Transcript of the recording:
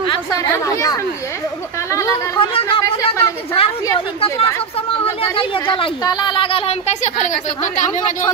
ताला लागल, खोलेगा, बोलेगा कि झाड़ू दो, कचरा सब सामान ले जाइए, जलाइए। ताला लागल, हम कैसे खोलेंगे?